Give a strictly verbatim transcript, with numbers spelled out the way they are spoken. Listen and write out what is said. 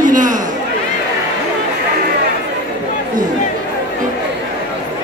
Nyinaa.